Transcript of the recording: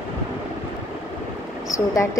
So that